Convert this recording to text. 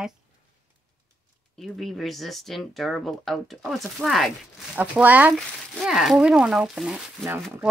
UV resistant, durable outdoor. Oh, it's a flag. A flag? Yeah. Well, we don't want to open it. No. Okay.